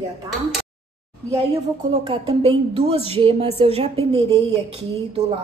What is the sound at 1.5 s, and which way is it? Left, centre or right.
A woman's voice, centre.